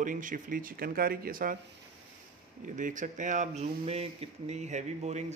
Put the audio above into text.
Boring Schiffli chikankari के साथ। ये देख सकते हैं आप जूम में कितनी हैवी बोरिंग्स।